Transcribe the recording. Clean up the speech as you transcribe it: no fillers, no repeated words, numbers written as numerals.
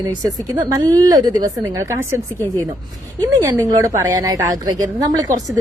വിശ്വസിക്കുന്നു. നല്ലൊരു ദിവസം നിങ്ങൾക്ക് ആശംസിക്കുകയും ചെയ്യുന്നു. ഇന്ന് ഞാൻ നിങ്ങളോട് പറയാനായിട്ട് ആഗ്രഹിക്കുന്നത്, നമ്മൾ കുറച്ച്